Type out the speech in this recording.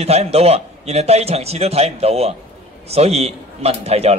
睇唔到啊，原來低層次都睇唔到啊，所以問題就。